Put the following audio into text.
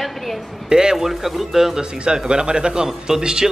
Abrir assim. É, o olho fica grudando assim, sabe? Agora a Maria tá como? Toda